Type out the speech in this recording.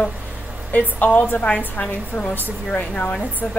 It's all divine timing for most of you right now, and it's